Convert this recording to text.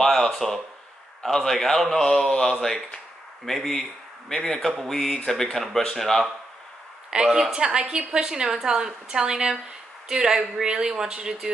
While, so I was like, I don't know. I was like, maybe in a couple weeks. I've been kind of brushing it off. I keep pushing him and telling him, dude, I really want you to do